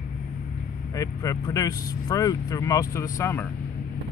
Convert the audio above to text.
They produce fruit through most of the summer.